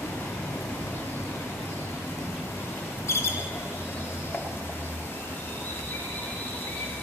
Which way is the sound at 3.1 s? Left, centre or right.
Left.